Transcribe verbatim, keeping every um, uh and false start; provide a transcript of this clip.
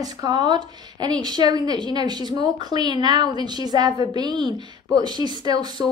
Card, and it's showing that, you know, she's more clear now than she's ever been, but she's still